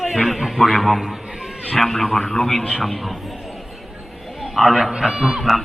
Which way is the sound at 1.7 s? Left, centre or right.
Centre.